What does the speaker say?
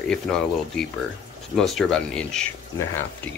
If not a little deeper. Most are about an inch and a half deep.